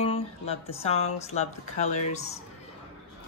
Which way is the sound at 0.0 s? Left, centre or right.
Centre.